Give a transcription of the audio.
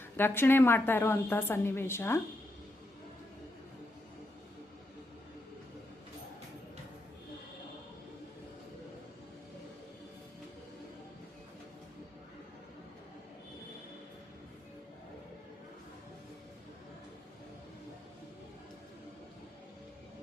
ರಕ್ಷಣೆ ಮಾಡ್ತಾ ಇರುವಂಥ ಸನ್ನಿವೇಶ.